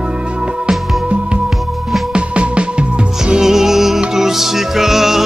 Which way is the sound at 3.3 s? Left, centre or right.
Centre.